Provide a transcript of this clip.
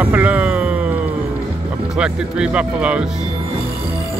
Buffalo! I've collected 3 buffaloes.